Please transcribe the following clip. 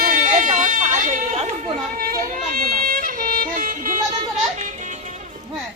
এটা আমার পা জ্বলে যাচ্ছে। উঠবো না, লাগবো না। হ্যাঁ, গুলা ধরে। হ্যাঁ।